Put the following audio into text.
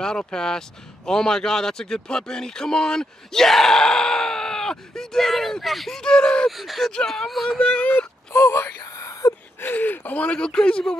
Battle Pass. Oh my God, that's a good putt, Benny. Come on. Yeah! He did it! He did it! Good job, my man. Oh my God. I want to go crazy, but